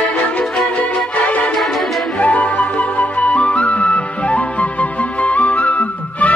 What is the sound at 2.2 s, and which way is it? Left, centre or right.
Music, left.